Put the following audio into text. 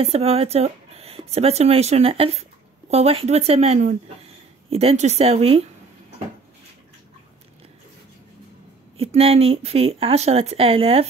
27,081، إذن تساوي 2 في 10,000.